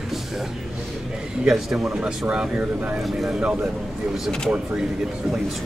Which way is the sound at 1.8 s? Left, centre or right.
Centre.